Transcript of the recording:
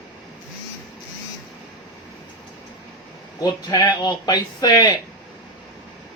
กดแชร์ออกไปเซ่